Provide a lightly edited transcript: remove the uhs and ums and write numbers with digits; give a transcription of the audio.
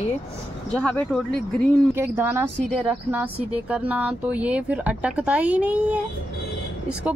जहाँ पे totally green के एक दाना सीधे रखना, सीधे करना, तो ये फिर अटकता ही नहीं है। इसको।